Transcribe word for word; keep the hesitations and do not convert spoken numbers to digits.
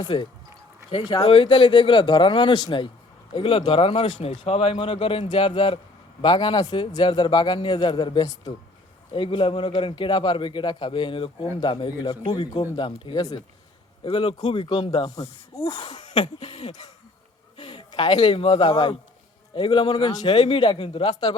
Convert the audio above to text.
আছে। সেই তো ইতালিতে এগুলো ধরার মানুষ নাই, এগুলো ধরার মানুষ নাই। সবাই মনে করেন যার যার বাগান আছে, যার যার বাগান নিয়ে যার যার ব্যস্ত। এইগুলা মনে করেন কেডা পারবে কেডা খাবে, এগুলো কম দাম, এগুলো খুবই কম দাম, ঠিক আছে, এগুলো খুবই কম দাম, খাইলেই মজা ভাই। এগুলো মনে করেন সেই মিঠা, কিন্তু রাস্তার।